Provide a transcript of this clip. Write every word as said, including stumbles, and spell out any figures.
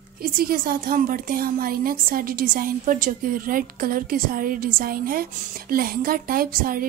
इसी के साथ हम बढ़ते हैं हमारी नेक्स्ट साड़ी डिज़ाइन पर, जो कि रेड कलर की साड़ी डिज़ाइन है, लहंगा टाइप साड़ी।